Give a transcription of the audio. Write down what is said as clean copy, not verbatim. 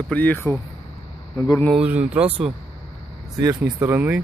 Приехал на горнолыжную трассу с верхней стороны.